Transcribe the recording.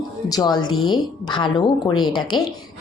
জল দিয়ে ভালো করে এটাকে।